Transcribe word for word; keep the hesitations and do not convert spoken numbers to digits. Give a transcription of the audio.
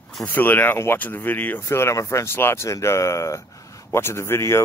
For filling out and watching the video, filling out my friend's slots and uh, watching the video.